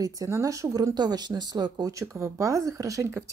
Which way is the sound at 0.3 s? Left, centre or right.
Right.